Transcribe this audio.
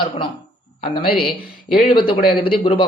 இருக்கணும். அந்த மாதிரி 7, 10 கூடிய அதிபதி குரு.